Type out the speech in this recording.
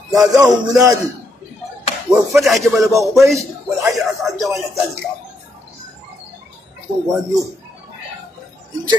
ناداهم منادي وانفتح جبل أبو قبيس والحجر الأسود جرى ثاني الكعبة. وان يوم.